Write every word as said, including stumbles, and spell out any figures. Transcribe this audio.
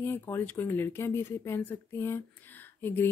हैं, college going लड़कियां भी इसे पहन सकती हैं। ये ग्रीन।